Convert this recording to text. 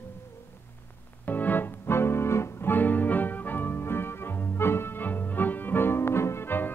(no speech)